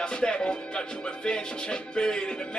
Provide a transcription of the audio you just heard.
I stack it. Got you advanced check buried in the.